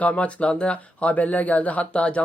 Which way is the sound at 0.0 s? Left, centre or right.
Left.